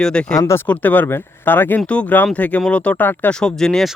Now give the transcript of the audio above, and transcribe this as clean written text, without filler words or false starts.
দেখে আন্দাজ করতে পারবেন। তারা কিন্তু গ্রাম থেকে মূলত টাটকা সবজি নিয়ে।